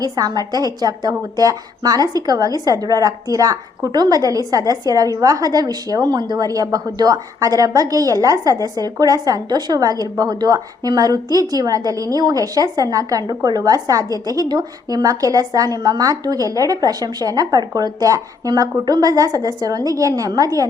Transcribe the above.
ಸಾಮರ್ಥ್ಯ ಹೆಚ್ಚಾಗ್ತಾ ಹೋಗುತ್ತೆ. ಮಾನಸಿಕವಾಗಿ ಸದೃಢರಾಗ್ತೀರಾ. ಕುಟುಂಬದಲ್ಲಿ ಸದಸ್ಯರ ವಿವಾಹದ ವಿಷಯವು ಮುಂದುವರಿಯಬಹುದು. ಅದರ ಬಗ್ಗೆ ಎಲ್ಲ ಸದಸ್ಯರು ಕೂಡ ಸಂತೋಷವಾಗಿರಬಹುದು. ನಿಮ್ಮ ವೃತ್ತಿ ಜೀವನದಲ್ಲಿ ನೀವು ಯಶಸ್ಸನ್ನು ಕಂಡುಕೊಳ್ಳುವ ಸಾಧ್ಯತೆ ಇದ್ದು, ನಿಮ್ಮ ಕೆಲಸ, ನಿಮ್ಮ ಮಾತು ಎಲ್ಲೆಡೆ ಪ್ರಶಂಸೆಯನ್ನು ಪಡ್ಕೊಳ್ಳುತ್ತೆ. ನಿಮ್ಮ ಕುಟುಂಬದ ಸದಸ್ಯರೊಂದಿಗೆ ನೆಮ್ಮದಿಯನ್ನು.